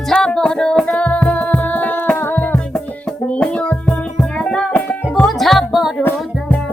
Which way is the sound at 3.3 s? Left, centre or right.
Left.